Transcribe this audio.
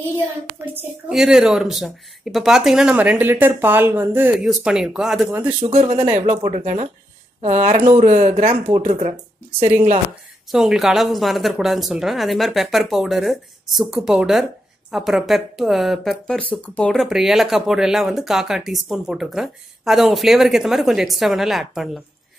Video பிடிச்சிருக்கும். இரு இரு ஒரு நிமிஷம். இப்போ பார்த்தீங்கன்னா நம்ம 2 லிட்டர் பால் வந்து யூஸ் பண்ணியிருக்கோம். அதுக்கு வந்து சுகர் வந்து நான் எவ்வளோ போட்டிருக்கேன்னா 600 கிராம் போட்டிருக்கிறேன். சரிங்களா? ஸோ உங்களுக்கு அளவு மறந்துடக்கூடாதுன்னு சொல்கிறேன். அதே மாதிரி பெப்பர் பவுடரு, சுக்கு பவுடர், அப்புறம் பெப்பர் சுக்கு பவுடர், அப்புறம் ஏலக்காய் பவுடர் எல்லாம் வந்து காக்கா டீஸ்பூன் போட்டிருக்கிறேன். அது உங்கள் ஃப்ளேவருக்கு ஏற்ற மாதிரி கொஞ்சம் எக்ஸ்ட்ரா வேணாலும் ஆட் பண்ணலாம்.